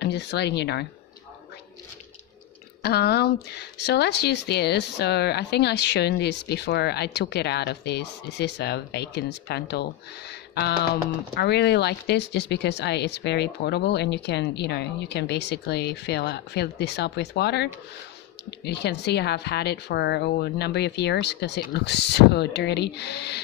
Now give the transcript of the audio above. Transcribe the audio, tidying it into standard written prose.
I'm just letting you know. So let's use this. So I think I've shown this before. I took it out of this. This is a Vacans Plantal. I really like this just because it's very portable, and you can, you know, you can basically fill this up with water. You can see I have had it for a number of years because it looks so dirty.